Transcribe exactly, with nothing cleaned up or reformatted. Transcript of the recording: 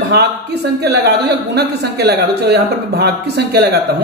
भाग की संख्या लगा दूं या गुना की संख्या लगा दूं, चलो यहाँ पर मैं भाग की संख्या लगाता हूं।